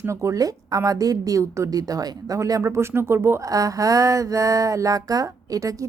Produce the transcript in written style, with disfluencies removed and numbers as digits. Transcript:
করলে আমাদের দিয়ে উত্তর দিতে হয়। তাহলে আমরা প্রশ্ন করব আহাযা লাকা, এটা কি